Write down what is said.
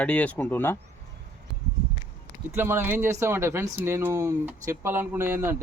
Ready చేసుకుంటున్నా. ఇట్లా మనం ఏం చేస్తామంటే ఫ్రెండ్స్, నేను చెప్పాలనుకునేది ఏంటంటే.